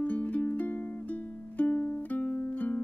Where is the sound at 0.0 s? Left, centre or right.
Left.